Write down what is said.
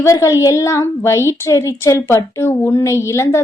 இவர்கள் எல்லாம் வயிற்றெரிச்சல் பட்டு உன்னை இழந்த.